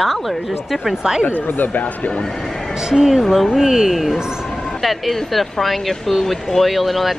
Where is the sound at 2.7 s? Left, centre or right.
Right.